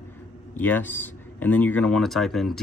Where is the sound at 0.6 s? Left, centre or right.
Centre.